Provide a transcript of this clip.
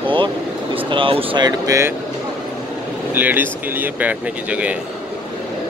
और इस तरह उस साइड पे लेडीज़ के लिए बैठने की जगह है।